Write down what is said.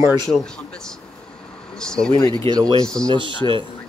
Commercial. But we need to get away from this shit.